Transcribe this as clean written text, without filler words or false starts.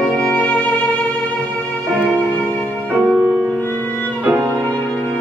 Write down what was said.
(no speech)